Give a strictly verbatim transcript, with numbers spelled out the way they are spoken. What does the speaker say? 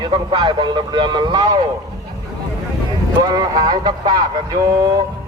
อยู่ทางซ้ายบองเรือมันเล่า ส่วนหางกับซากกันอยู่